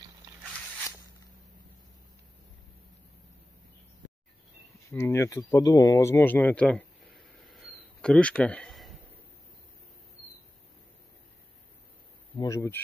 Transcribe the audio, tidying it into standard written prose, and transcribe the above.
Я тут подумал, возможно, это крышка. Может быть,